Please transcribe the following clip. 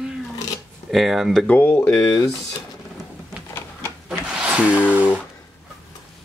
And the goal is to